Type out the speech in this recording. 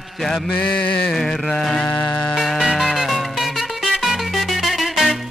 Κάποια μέρα.